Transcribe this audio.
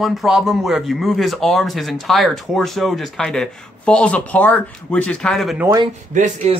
One problem where if you move his arms, his entire torso just kind of falls apart, which is kind of annoying. This is